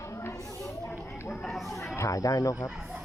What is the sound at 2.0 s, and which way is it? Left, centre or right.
Speech, left.